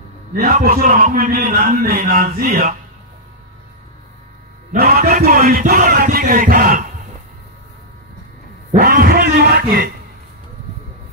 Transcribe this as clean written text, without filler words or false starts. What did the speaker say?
Ni hapo sura 24 inaanzia. Na wakati walitoka katika hekalu, wanafunzi wake.